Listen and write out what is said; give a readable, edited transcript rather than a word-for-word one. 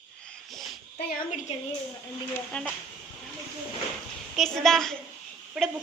ഞാൻ പിടിക്കാം, നീ എന്തെങ്കിലും. വേണ്ട. ഗൈസ്, ഇതാ ഇവിടെ.